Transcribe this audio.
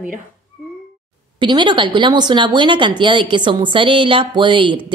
Mirá. Primero calculamos una buena cantidad de queso mozzarella, puede ir